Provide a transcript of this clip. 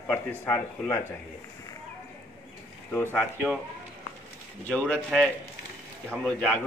प्रतिष्ठान खुलना चाहिए। तो साथियों, ज़रूरत है कि हम लोग जागरूक।